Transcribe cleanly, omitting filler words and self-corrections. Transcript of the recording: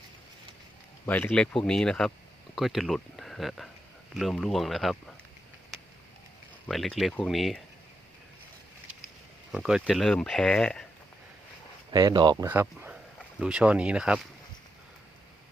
ใบเล็กๆพวกนี้นะครับ ก็จะหลุด เริ่มร่วงนะครับ ใบเล็กๆพวกนี้ มันก็จะเริ่มแพ้ ดอกนะครับ ดูช่อนี้นะครับ